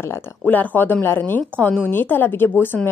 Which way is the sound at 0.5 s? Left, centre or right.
Left.